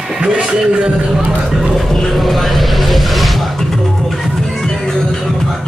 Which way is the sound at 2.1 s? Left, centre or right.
Centre.